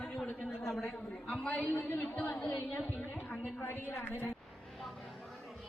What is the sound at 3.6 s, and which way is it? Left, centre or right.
Speech, left.